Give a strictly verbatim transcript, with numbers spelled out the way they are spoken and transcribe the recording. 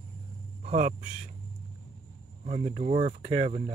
Pups on the dwarf Cavendish.